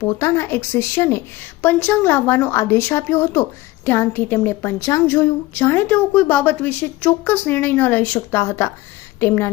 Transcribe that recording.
પોતાના એક શિષ્યને પંચાંગ લાવવાનો આદેશ આપ્યો હતો. ધ્યાનથી તેમણે પંચાંગ જોયું, જાણે તેઓ કોઈ બાબત વિશે ચોક્કસ નિર્ણય ન લઈ શકતા હતા. તેમના